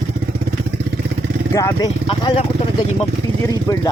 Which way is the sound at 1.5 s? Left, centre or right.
Centre.